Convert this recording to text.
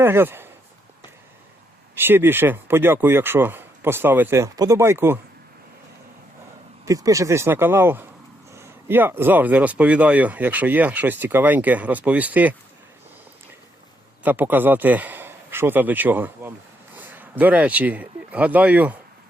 Перегляд. Ще більше подякую, якщо поставите вподобайку, підпишетесь на канал. Я завжди розповідаю, якщо є щось цікавеньке розповісти та показати, що та до чого. До речі, гадаю,